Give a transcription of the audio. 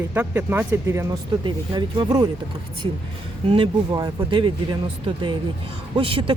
Так, 15,99. Навіть в Аврорі таких цін не буває, по 9,99. Ось ще.